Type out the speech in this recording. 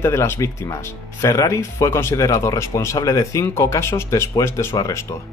De las víctimas. Ferrari fue considerado responsable de 5 casos después de su arresto.